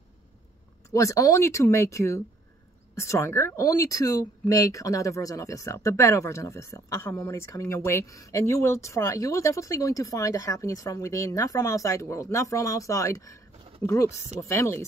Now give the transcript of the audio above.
was only to make you stronger, only to make another version of yourself, the better version of yourself. Aha moment is coming your way, and you will definitely going to find the happiness from within, not from outside world, not from outside groups or families.